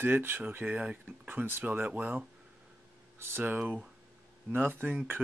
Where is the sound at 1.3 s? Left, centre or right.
Right.